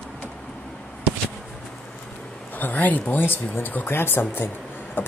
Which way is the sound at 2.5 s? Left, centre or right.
Left.